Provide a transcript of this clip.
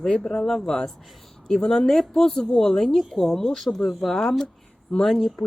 Вибрала вас. І вона не дозволить нікому, щоб вам маніпулювати.